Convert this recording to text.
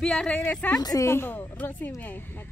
A regresar es cuando Rosy me